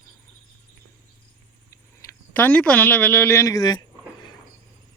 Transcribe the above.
தண்ணிப்பா நல்லா வெள்ளை வெள்ளையான்னு இருக்குது.